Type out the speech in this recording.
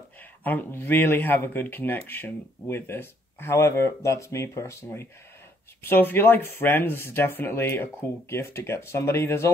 I don't really have a good connection with this. However, that's me personally. So if you like Friends, this is definitely a cool gift to get somebody. There's